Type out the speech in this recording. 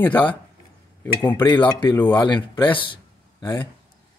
Tá? Eu comprei lá pelo AliExpress, né?